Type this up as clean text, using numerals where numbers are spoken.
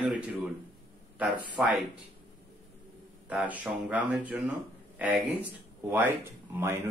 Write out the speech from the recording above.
Minority rule, তার fight, তার সংগ্রামের জন্য এগেনস্ট হোয়াইট।